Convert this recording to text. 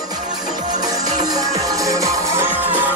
(no speech)